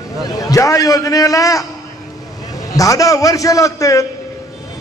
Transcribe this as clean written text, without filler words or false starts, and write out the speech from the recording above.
ज्या योजनेला 10-10 वर्ष लागते.